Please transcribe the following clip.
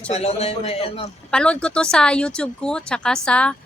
Follow na yun, ma'am. Paload ko to sa YouTube ko, tsaka sa